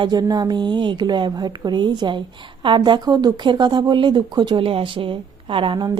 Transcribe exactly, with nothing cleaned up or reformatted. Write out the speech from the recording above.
তাই জন্য আমি এগুলো অ্যাভয়েড করেই যাই। আর দেখো, দুঃখের কথা বললে দুঃখ চলে আসে, আর আনন্দ।